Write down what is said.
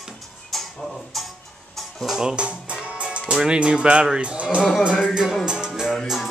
Uh-oh. Uh-oh. We're gonna need new batteries. Oh, there you go. Yeah, I need.